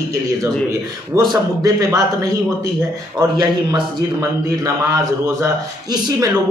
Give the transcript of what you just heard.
के लिए जरूरी है, वो सब मुद्दे पे बात नहीं होती है। और यही मस्जिद, मंदिर, नमाज, रोजा, इसी में लोगों।